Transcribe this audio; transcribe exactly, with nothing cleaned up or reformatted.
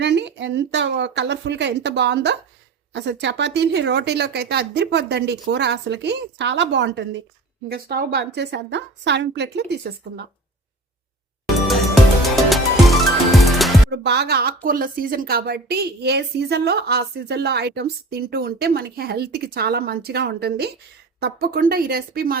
చూడండి ఎంత కలర్ఫుల్గా ఎంత బాగుందో అసలు. చపాతీని రోటీలోకి అయితే అద్దరిపోద్దండి ఈ కూర, అసలుకి చాలా బాగుంటుంది. ఇంకా స్టవ్ బంద్ చేసేద్దాం, సర్వింగ్ ప్లేట్లో తీసేసుకుందాం. ఇప్పుడు బాగా ఆకుకూరల సీజన్ కాబట్టి ఏ సీజన్లో ఆ సీజన్లో ఐటమ్స్ తింటూ ఉంటే మనకి హెల్త్కి చాలా మంచిగా ఉంటుంది. తప్పకుండా ఈ రెసిపీ మా.